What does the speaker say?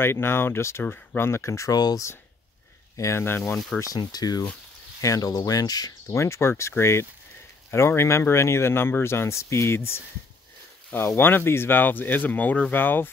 Right now, just to run the controls, and then one person to handle the winch. The winch works great. I don't remember any of the numbers on speeds. One of these valves is a motor valve.